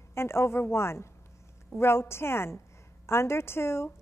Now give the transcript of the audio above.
and over 1. Row 10, under 2,